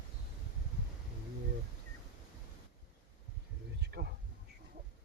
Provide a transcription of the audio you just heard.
Є черв'ячка нашого.